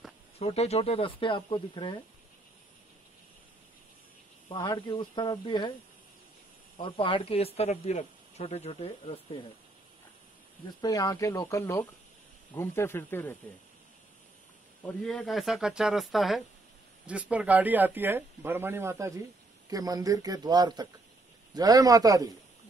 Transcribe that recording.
छोटे छोटे रास्ते आपको दिख रहे हैं, पहाड़ के उस तरफ भी है और पहाड़ के इस तरफ भी छोटे छोटे रास्ते हैं जिसपे यहाँ के लोकल लोग घूमते फिरते रहते हैं। और ये एक ऐसा कच्चा रास्ता है जिस पर गाड़ी आती है भरमाणी माता जी के मंदिर के द्वार तक। जय माता दी।